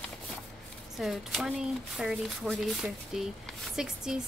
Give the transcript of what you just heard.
So 20, 30, 40, 50, 60,